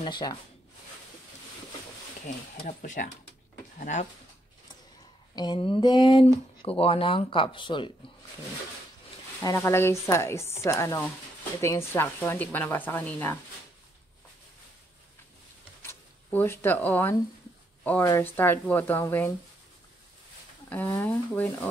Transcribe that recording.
Na siya. Okay, harap ko siya. Harap. And then, kukuha ng capsule. Okay. Ay, nakalagay sa ano, ito yung instruction. Hindi ko pa nabasa kanina. Push the on or start button when